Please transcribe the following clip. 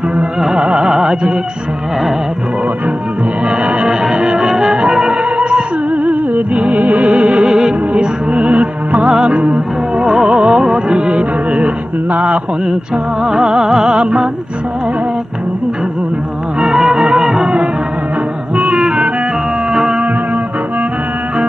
아직 새롭네. 쓰디쓴 밤고비를 나 혼자만 새구나.